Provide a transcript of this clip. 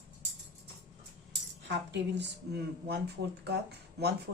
Half table 1/4 cup, 1/4।